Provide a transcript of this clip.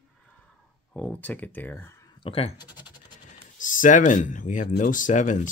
Whole ticket there. Okay. 7. We have no 7s.